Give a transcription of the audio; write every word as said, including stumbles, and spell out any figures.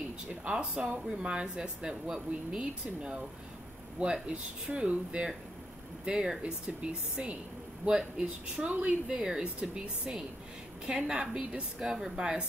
It also reminds us that what we need to know, what is true there, there is to be seen. What is truly there is to be seen, cannot be discovered by a